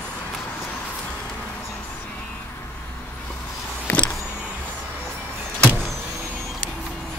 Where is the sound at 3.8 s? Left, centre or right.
Centre.